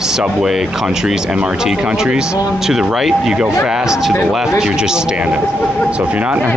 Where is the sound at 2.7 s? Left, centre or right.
Centre.